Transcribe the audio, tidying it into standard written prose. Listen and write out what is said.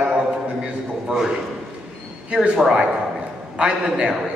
From the musical version. Here's where I come in. I'm the narrator.